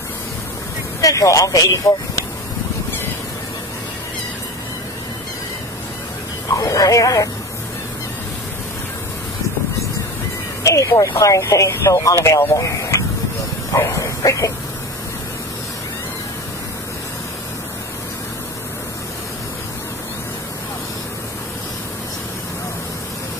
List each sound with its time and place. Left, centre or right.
1.0 s speech: left
6.5 s speech: left
10.6 s speech: left